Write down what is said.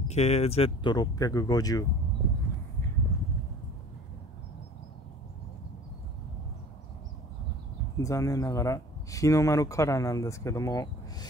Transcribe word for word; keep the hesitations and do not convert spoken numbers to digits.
ケーゼットろっぴゃくごじゅう。残念ながら日の丸カラーなんですけども。